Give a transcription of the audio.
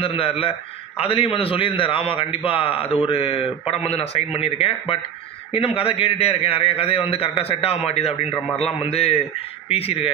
வந்திருந்தார்ல, அதுலேயும் வந்து சொல்லியிருந்தார், ஆமாம் கண்டிப்பாக அது ஒரு படம் வந்து நான் சைன் பண்ணியிருக்கேன், பட் இன்னும் கதை கேட்டுகிட்டே இருக்கேன், நிறைய கதையை வந்து கரெக்டாக செட் ஆக மாட்டேது அப்படின்ற மாதிரிலாம் வந்து பேசியிருக்காரு.